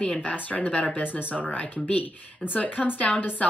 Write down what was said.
The investor and the better business owner I can be. And so it comes down to